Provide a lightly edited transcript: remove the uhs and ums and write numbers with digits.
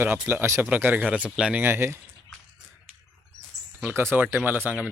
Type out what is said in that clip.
तर आपलं अशा प्रकारे घराचं प्लॅनिंग आहे. मला कसं वाटतं मला सांगा.